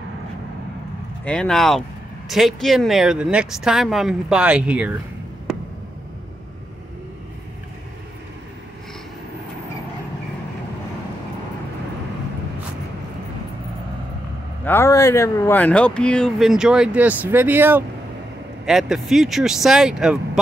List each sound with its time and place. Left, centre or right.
1.2 s speech: centre
14.6 s speech: centre